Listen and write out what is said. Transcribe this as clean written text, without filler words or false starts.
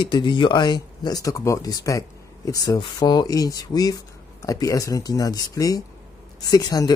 To the UI, let's talk about the spec. It's a 4-inch with IPS Retina display, 600